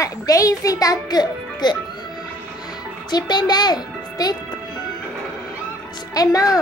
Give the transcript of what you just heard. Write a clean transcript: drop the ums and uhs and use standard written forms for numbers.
Daisy Duck, Chip and Dale, Stitch, Emma.